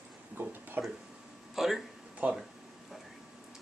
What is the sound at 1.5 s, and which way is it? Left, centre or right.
Speech, centre.